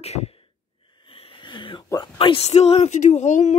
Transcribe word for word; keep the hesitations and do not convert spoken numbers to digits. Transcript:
But I still have to do homework.